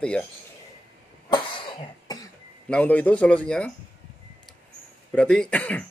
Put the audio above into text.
Ya. Nah, untuk itu solusinya berarti.